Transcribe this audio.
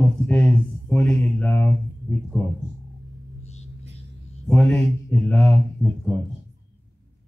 Of today is falling in love with God. Falling in love with God.